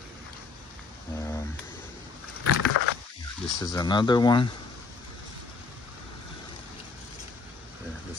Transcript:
This is another one. Yeah, this